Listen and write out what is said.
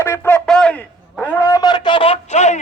বিপ্লব ভাই, ঘোড়া মার্কা ভোট চাই।